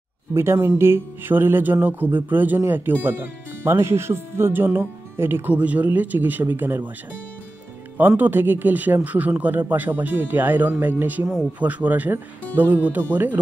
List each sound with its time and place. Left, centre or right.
0.3 s speech: right
8.2 s speech: right